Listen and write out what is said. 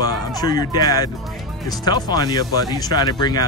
I'm sure your dad is tough on you, but he's trying to bring out